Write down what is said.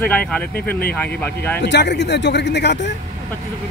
गाय खा लेती हैं, फिर नहीं खाएंगी बाकी गाय। तो चोकर कितने का आता है? 25 रुपये।